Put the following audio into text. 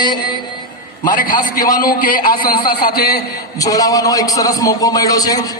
મારે ખાસ કહેવાનું કે આ સંસ્થા સાથે જોડાવાનો એક સરસ મોકો મળ્યો છે.